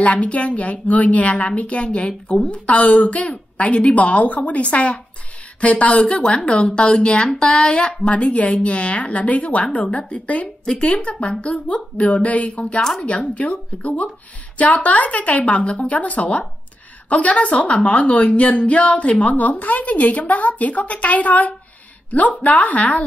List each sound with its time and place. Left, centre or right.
0.0 s a woman's voice: left